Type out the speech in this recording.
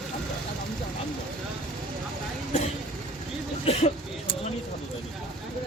천천히 타도 되니까.